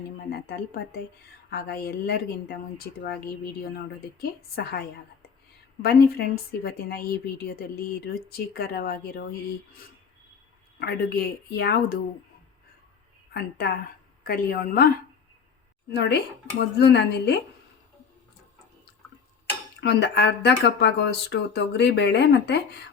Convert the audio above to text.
ನಿಮ್ಮನ್ನು ತಲುಪತ್ತೆ. ಆಗ ಎಲ್ಲರಿಗಿಂತ ಮುಂಚಿತವಾಗಿ ವಿಡಿಯೋ ನೋಡೋದಕ್ಕೆ ಸಹಾಯ ಆಗುತ್ತೆ. ಬನ್ನಿ ಫ್ರೆಂಡ್ಸ್, ಇವತ್ತಿನ ಈ ವಿಡಿಯೋದಲ್ಲಿ ರುಚಿಕರವಾಗಿರೋ ಈ ಅಡುಗೆ ಯಾವುದು ಅಂತ ಕಲಿಯೋಣವಾ. ನೋಡಿ, ಮೊದಲು ನಾನಿಲ್ಲಿ ಒಂದು ಅರ್ಧ ಕಪ್ ಆಗೋಷ್ಟು ತೊಗರಿಬೇಳೆ ಮತ್ತು